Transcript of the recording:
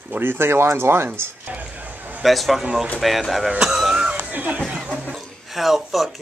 What do you think of Lions Lions? Best fucking local band I've ever done. Hell fucking.